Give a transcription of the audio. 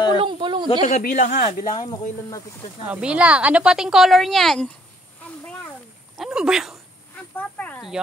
Pulong-pulong Ikaw taga bilang ha. Bilangin mo kung ilan mapipitas natin. Oh, bilang. Ano pating color niyan? I'm brown. Anong brown? I'm purple.